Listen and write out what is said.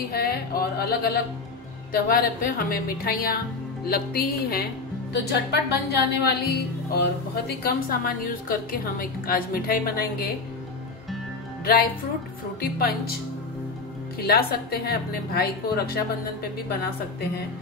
है और अलग अलग त्योहार पे हमें मिठाइयाँ लगती ही हैं, तो झटपट बन जाने वाली और बहुत ही कम सामान यूज करके हम एक आज मिठाई बनाएंगे। Dry fruit Frooti पंच खिला सकते हैं अपने भाई को, रक्षाबंधन पे भी बना सकते हैं।